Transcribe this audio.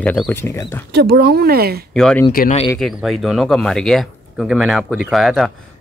कहता, कुछ नहीं कहता। अच्छा ब्राउन है। यार इनके ना एक एक भाई दोनों का मर गया, क्योंकि मैंने आपको दिखाया था।